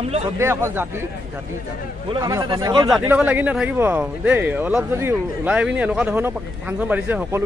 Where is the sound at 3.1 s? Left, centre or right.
Centre.